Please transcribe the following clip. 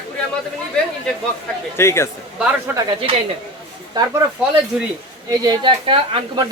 Courier মাধ্যমে নিবেন, intact box থাকবে। ঠিক আছে। 1200 টাকা যেটাই নেন। তারপরে ফলের ঝুড়ি, এই যে এটা একটা আনকমন।